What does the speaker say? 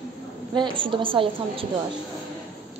Ve şurada mesela yatan bir kedi var.